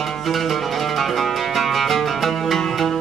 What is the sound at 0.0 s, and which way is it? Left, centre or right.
Music, centre.